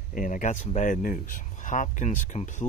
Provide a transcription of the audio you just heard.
And I got some bad news. Hopkins completely.